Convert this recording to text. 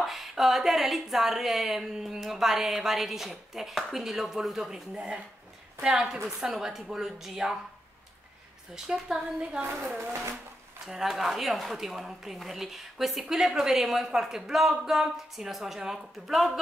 Da realizzare varie ricette, quindi l'ho voluto prendere. Poi anche questa nuova tipologia. Sto schiattando, cavolo. Cioè raga, io non potevo non prenderli. Questi qui le proveremo in qualche vlog. Sì, non sto facendo manco più vlog.